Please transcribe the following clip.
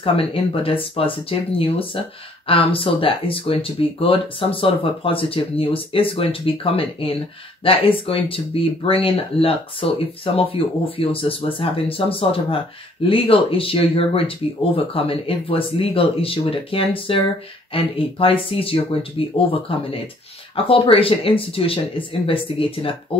Coming in, but that's positive news. So that is going to be good. Some sort of a positive news is going to be coming in that is going to be bringing luck. So if some of you Ophiuchus was having some sort of a legal issue, you're going to be overcoming. If it was legal issue with a Cancer and a Pisces, you're going to be overcoming it. A corporation institution is investigating a